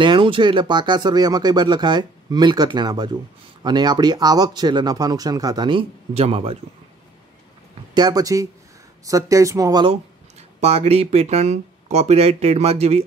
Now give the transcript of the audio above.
લેણું છે એટલે પાકા સરવૈયામાં કઈ બાજુ લખાય? મિલકત લેણા બાજુ. અને આપણી આવક છે એટલે નફા નુકસાન ખાતાની જમા બાજુ. ત્યાર પછી 27મો હવાલો, પાઘડી, patent, copyright, trademark જેવી.